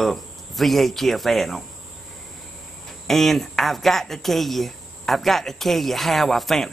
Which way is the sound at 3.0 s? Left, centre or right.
Centre.